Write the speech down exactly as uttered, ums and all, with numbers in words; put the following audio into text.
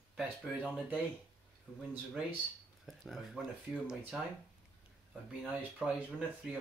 Best bird on the day who wins the race. Fair enough. I've won a few in my time. I've been highest prize winner three.